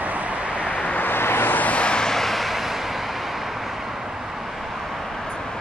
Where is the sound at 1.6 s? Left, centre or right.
Left.